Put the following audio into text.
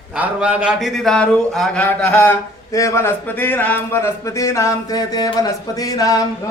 దార్వాఘాటితి దారు ఆఘాటః తే వనస్పతీనాం వనస్పతీనాం తే తే వనస్పతీనాం.